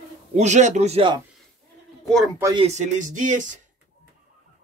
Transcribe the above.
Уже, друзья, корм повесили здесь.